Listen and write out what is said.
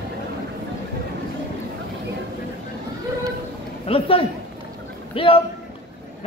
Selesai. Siap.